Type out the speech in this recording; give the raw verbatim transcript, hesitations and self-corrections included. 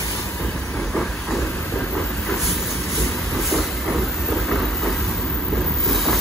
(no speech)